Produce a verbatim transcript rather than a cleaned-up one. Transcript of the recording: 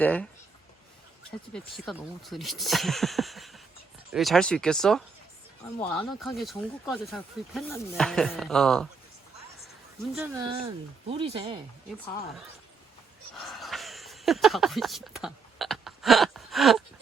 네. 제 집에 비가 너무 들이지. 여기 잘 수 있겠어? 아니 뭐 아늑하게 전구까지 잘 구입했는데 어. 문제는 물이 새. 이거 봐. 자고 싶다.